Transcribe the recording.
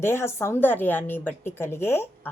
దేహ సౌందర్యాన్ని బట్టి కలిగే.